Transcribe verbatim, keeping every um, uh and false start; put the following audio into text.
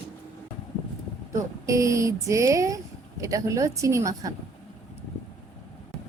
তো এই যে এটা হলো চিনি মাখানো।